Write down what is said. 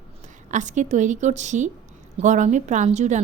আজকে তৈরি করছি গরমে প্রাণ জুড়ানো।